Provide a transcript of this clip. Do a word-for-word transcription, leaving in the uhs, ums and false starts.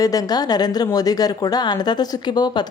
విధంగా నరేంద్ర మోదీ గారు కూడా అన్నదాత సుఖీభవ పథకం.